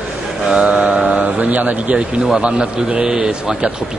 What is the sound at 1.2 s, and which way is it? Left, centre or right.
Speech, right.